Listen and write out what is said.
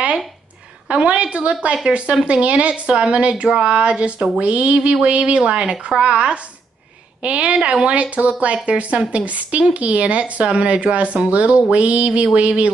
I want it to look like there's something in it, so I'm going to draw just a wavy, wavy line across. And I want it to look like there's something stinky in it, so I'm going to draw some little wavy, wavy